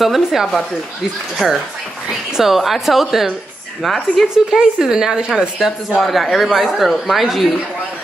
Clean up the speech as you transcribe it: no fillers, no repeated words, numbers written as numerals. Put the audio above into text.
So let me tell you about her. So I told them not to get two cases, and now they're trying to stuff this water down everybody's throat. Mind you,